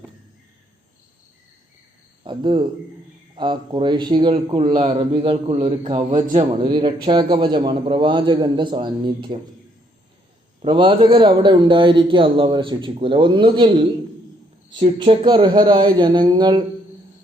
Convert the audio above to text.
അത് ആ ഖുറൈശികൾക്കുള്ള, അറബികൾക്കുള്ള ഒരു കവചമാണ്, ഒരു രക്ഷാകവചമാണ് പ്രവാചകന്റെ സാന്നിധ്യം. പ്രവാചകർ അവിടെ ഉണ്ടായിരിക്കുക അള്ളാഹ് അവരെ ശിക്ഷിക്കൂല. ഒന്നുകിൽ ശിക്ഷക്കർഹരായ ജനങ്ങൾ